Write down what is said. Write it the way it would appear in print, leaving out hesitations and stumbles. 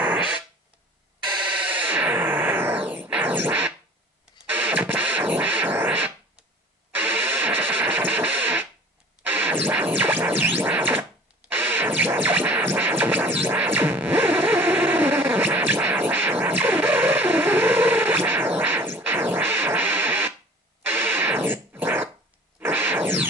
(no speech)